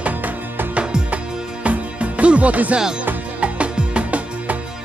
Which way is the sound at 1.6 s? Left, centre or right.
Right.